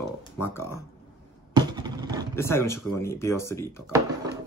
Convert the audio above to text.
マカで、最後に食後にビオ3とか。